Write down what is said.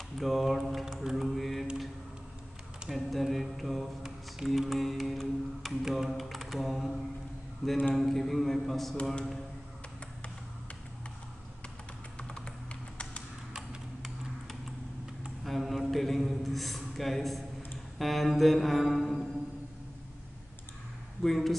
.ruet@gmail.com. Then I'm giving my password. I'm not telling you this, guys. And then I'm going to